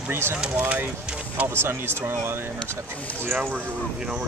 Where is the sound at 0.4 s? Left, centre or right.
Right.